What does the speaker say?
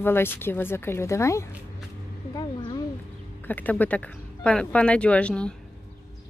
Волосики его заколю, давай? Давай. Как-то бы так понадежней.